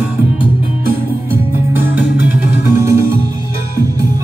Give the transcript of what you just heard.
(no speech)